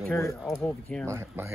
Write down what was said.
I'll hold the camera. My